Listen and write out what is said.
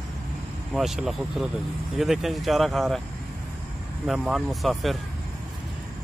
माशाल्लाह खूबसूरत है जी। ये देखें जी, चारा खा रहा है मेहमान मुसाफिर।